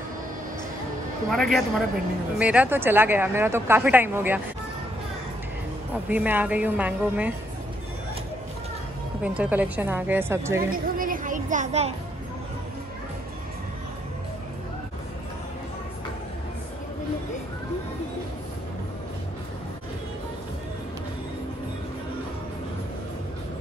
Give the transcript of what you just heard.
तुम्हारा क्या, तुम्हारा पेंडिंग है? मेरा तो चला गया, मेरा तो काफ़ी टाइम हो गया। अभी मैं आ गई हूँ मैंगो में, विंटर कलेक्शन आ गया सब जगह। देखो मेरी हाइट ज़्यादा है।